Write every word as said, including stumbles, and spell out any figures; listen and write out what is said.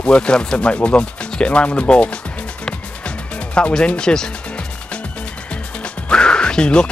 Work and everything, mate. Well done. Just get in line with the ball. That was inches. You look.